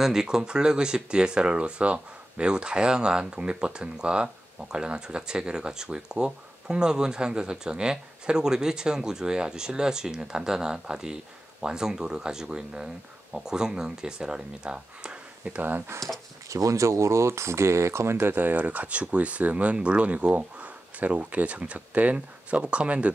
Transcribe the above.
니콘 플래그십 DSLR로서 매우 다양한 독립 버튼과 관련한 조작 체계를 갖추고 있고, 폭넓은 사용자 설정에 세로 그립 일체형 구조에 아주 신뢰할 수 있는 단단한 바디 완성도를 가지고 있는 고성능 DSLR입니다. 일단 기본적으로 두 개의 command dial을 갖추고 있음은 물론이고, 새롭게 장착된 sub command.